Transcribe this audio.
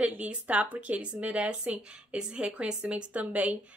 Feliz, tá? Porque eles merecem esse reconhecimento também.